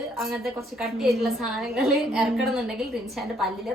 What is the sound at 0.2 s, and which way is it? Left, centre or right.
A woman's voice, centre.